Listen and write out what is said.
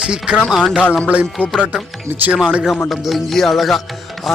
சீக்கிரம் ஆண்டாள் நம்மளையும் கூப்பிடட்டும், நிச்சயமாக அனுகிரகம் பண்ணுறோம். இங்கேயே அழகாக.